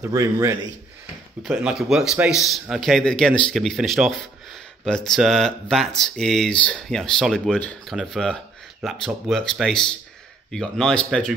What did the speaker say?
The room really. We put in like a workspace. Okay, again, this is going to be finished off, but that is, you know, solid wood kind of laptop workspace. You got nice bedroom.